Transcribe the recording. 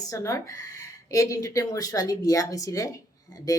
চনৰ এই দিনটোতে মোৰ ছোৱালী বিয়া হৈছিলে।